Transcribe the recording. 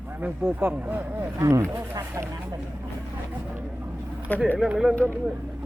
แมงปูกล้อง ไปพี่เลื่อนเลื่อนเลื่อนเลื่อน